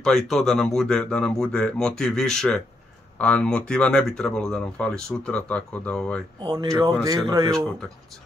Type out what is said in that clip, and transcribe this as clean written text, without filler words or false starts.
Pa i to da nam bude motiv više, a motiva ne bi trebalo da nam fali sutra, tako da Oni ovde igraju.